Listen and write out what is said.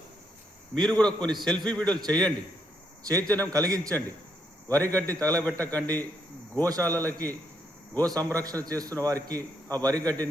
మీరు కూడా కొన్ని సెల్ఫీ వీడియోలు చేయండి, చైతన్యం కలిగించండి. వరిగడ్డి తగలబెట్టకండి. గోశాలలకి, గో సంరక్షణ చేస్తున్న వారికి ఆ వరిగడ్డిని.